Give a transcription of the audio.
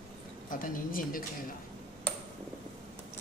把它拧紧就可以了。